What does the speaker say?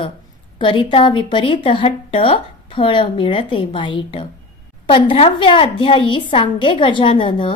करिता विपरीत हट्ट फळ मिळते वाईट. 15व्या अध्यायी सांगे गजानन.